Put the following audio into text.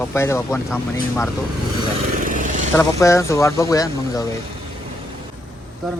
पप्पा येते, पप्पाने थांब म्हणे, मी मारतो. चला, पप्पा सुरुवात बघूया, मग जाऊया. तर.